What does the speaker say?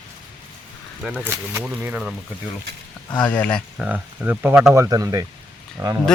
ഇതന്നെ കിട്ടിയത് 3 മീനാണ് നമുക്ക് കിട്ടിയുള്ളൂ. ആകെ അല്ലേ? ആ, ഇതിപ്പോൾ വട്ട പോലെ തന്നെ ഉണ്ടേ. അതാണ്.